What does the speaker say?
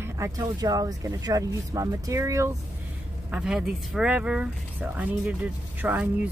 I told y'all I was going to try to use my materials. I've had these forever, so I needed to try and use